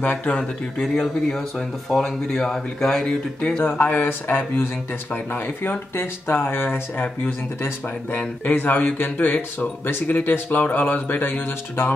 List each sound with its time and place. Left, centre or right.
0.0 s speech: left
0.9 s speech: centre
3.6 s speech: left